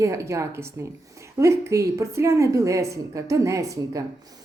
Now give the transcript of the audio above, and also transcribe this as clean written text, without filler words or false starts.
Якісний. Легкий, порцеляна білесенька, тонесенька.